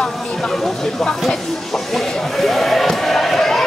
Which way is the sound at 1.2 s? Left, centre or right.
Centre.